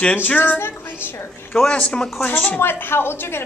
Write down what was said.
Ginger? She's not quite sure. Go ask him a question. Tell him how old you're going to